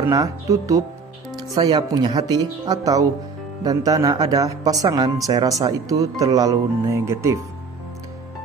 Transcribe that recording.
Pernah tutup saya punya hati atau dan tanah ada pasangan, saya rasa itu terlalu negatif.